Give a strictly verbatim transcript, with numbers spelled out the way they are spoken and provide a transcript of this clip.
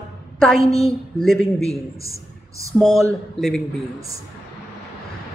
tiny living beings, small living beings.